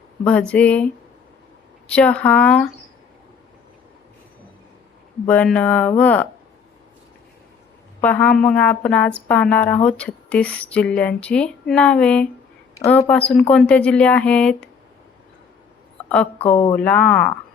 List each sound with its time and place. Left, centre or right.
0.3 s speech: centre
1.9 s speech: centre
5.3 s speech: centre
8.0 s speech: centre
16.4 s a woman's voice: left
16.7 s speech: centre